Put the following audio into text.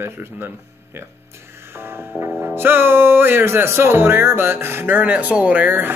Adventures, and then, yeah. So, here's that solo there, but during that solo there,